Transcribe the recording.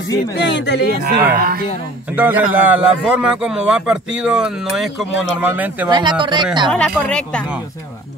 Bien inteligente. Entonces, la forma como va partido no es como normalmente va una torreja. No es la correcta. No.